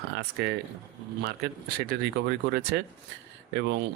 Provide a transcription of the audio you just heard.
আজকে মার্কেট সেটা রিকভারি করেছে এবং।